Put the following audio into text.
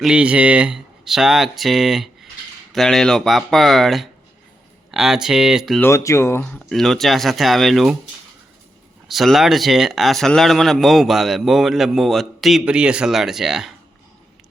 રોટલી છે, શાક છે, તળેલો પાપડ, આ છે લોચો, લોચા સાથે આવેલું સલાડ છે. આ સલાડ મને બહુ ભાવે, બહુ એટલે બહુ અતિ પ્રિય સલાડ છે આ.